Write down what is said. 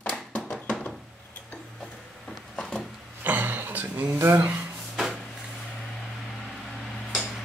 Cylinder.